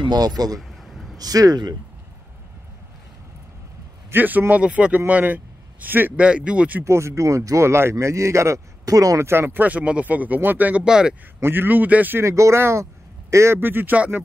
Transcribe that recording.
Motherfucker. Seriously. Get some motherfucking money. Sit back, do what you supposed to do, enjoy life, man. You ain't got to put on the time to pressure motherfuckers. Because one thing about it, when you lose that shit and go down, every bitch you talking to.